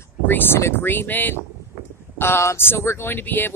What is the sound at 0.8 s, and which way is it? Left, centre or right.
Speech, left.